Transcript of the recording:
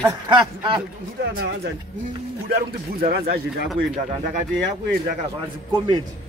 Ndikutaura navanzani kuda ari kundibvunza, kanzi agent akuenda ka, ndakati yakuenda ka, zvakanzi comment.